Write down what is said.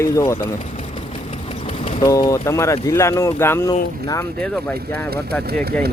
જોવો તમે. તો તમારા જિલ્લાનું, ગામનું નામ દેજો ભાઈ, ક્યાં વરસાદ છે, ક્યાંય.